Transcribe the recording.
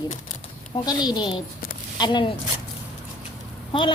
ผงกะหรี่นี่ อันนั้นห่อล